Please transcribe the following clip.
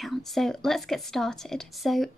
So let's get started. So